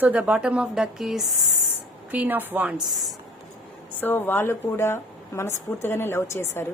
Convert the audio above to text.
So the bottom of deck is Queen of Wands. So వాళ్ళు కూడా మనస్ఫూర్తిగానే love చేశారు.